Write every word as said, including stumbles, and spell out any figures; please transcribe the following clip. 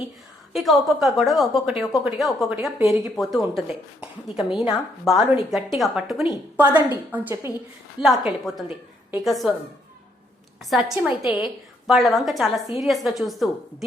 ఇక ఒక్కొక్క గొడవ ఒక్కొక్కటి ఒక్కొక్కటిగా ఒక్కొక్కటిగా పెరిగిపోతూ ఉంటుంది. ఇక మీనా బాలుని గట్టిగా పట్టుకుని పదండి అని చెప్పి లాక్కెళ్ళిపోతుంది. ఇక స్వ సత్యమైతే వాళ్ళ వంక చాలా సీరియస్గా చూస్తూ.